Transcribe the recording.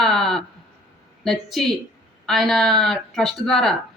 నచ్చి ఆయన ట్రస్ట్ ద్వారా.